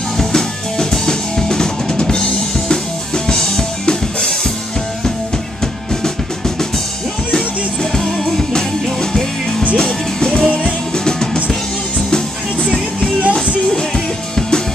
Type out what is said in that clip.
No youth is gone and no days just burning. Troubles and it seems to lost away.